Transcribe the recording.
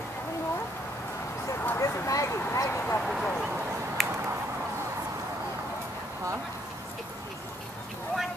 Any more? She said, well, this is Maggie. Maggie got the gold. Huh?